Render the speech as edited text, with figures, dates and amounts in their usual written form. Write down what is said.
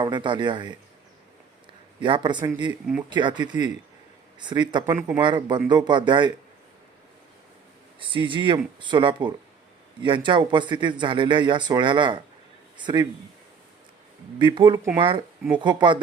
लावण्यात आली आहे. या प्रसंगी मुख्य अतिथी श्री तपनकुमार बंदोपाध्याय, CGM Solapur यांच्या उपस्थितीत झालेल्या या सोहळ्याला श्री बिपुल कुमार मुखोपाध्याय.